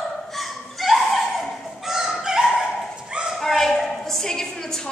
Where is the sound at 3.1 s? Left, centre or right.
Centre.